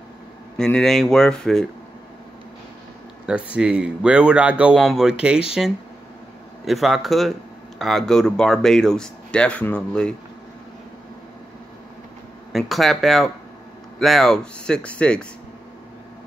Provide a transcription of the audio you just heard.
And it ain't worth it. Let's see. Where would I go on vacation? If I could, I'd go to Barbados, definitely. And clap out loud 6-6.